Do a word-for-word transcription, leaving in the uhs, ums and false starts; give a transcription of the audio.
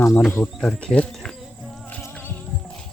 আমার ভুট্টার ক্ষেত।